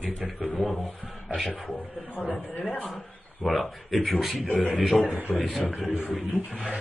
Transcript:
Quelques noms avant, à chaque fois. Voilà. Et puis aussi, les gens que vous connaissez autour de vous et tout.